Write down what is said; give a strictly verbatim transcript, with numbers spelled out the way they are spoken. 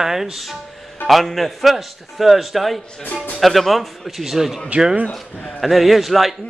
On the first Thursday of the month, which is uh, June, and there he is, Leighton.